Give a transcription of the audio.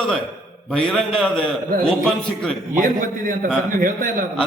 ಅದ, ಬಹಿರಂಗ ಅದ, ಓಪನ್ ಸೀಕ್ರೆಟ್. ಏನ್ ಗೊತ್ತಿದೆ ಅಂತ ಸರ್ ನೀವು ಹೇಳ್ತಾ ಇಲ್ಲ ಅದನ್ನ.